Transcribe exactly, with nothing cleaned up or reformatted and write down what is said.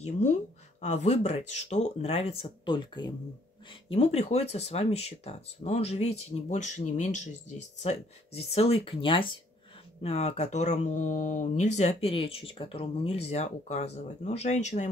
Ему выбрать, что нравится только ему. Ему приходится с вами считаться. Но он же, видите, ни больше, ни меньше здесь. Здесь целый князь, которому нельзя перечить, которому нельзя указывать. Но женщина